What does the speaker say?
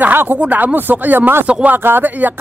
Waxaa kugu dhaca musuq iyo maasuq waa qaade iyo.